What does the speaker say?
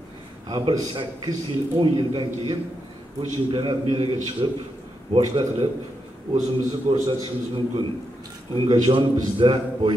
Ha, bir 8 yil, 10 yildan keyin bu чемпионат мира ga chiqib, boshqa qilib o'zimizni ko'rsatishimiz mumkin. Ungacha bizda.